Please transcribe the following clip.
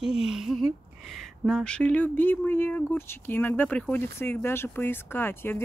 Наши любимые огурчики. Иногда приходится их даже поискать. Я